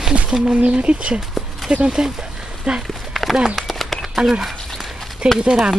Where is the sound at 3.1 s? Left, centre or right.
Centre.